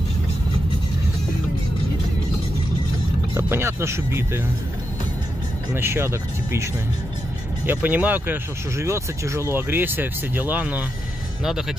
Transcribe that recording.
Да понятно, что биты. Нащадок типичный. Я понимаю, конечно, что живется тяжело, агрессия, все дела, но надо хотя